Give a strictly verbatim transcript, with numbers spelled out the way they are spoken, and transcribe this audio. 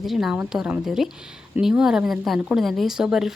ನಾವಂತೂ ಆರಾಮದೇವ್ರಿ, ನೀವು ಆರಾಮಿದ್ದೀರಿ ಅಂತ ಅನ್ಕೊಂಡಿದ್ದೇನೆ ರೀ. ಸೊ ಬರ್ರಿ.